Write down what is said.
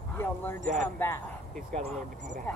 He'll learn to come back. He's got to learn to come back.